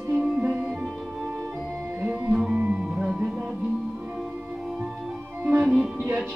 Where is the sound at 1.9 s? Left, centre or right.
Right.